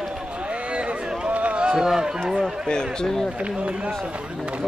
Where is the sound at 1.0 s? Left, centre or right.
Right.